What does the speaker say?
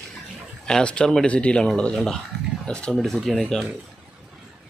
Aster മെഡിസിറ്റിയിലാണുള്ളത്. കണ്ട, Aster മെഡിസിറ്റിയാണ് ഈ കാണുന്നത്.